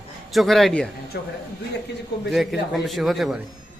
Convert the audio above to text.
চোখের আইডিয়া। হ্যাঁ, চোখের 2-1 কেজি কম বেশি। 2-1 কেজি কম বেশি হতে পারে।